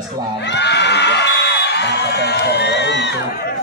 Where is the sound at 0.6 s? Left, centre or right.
Left.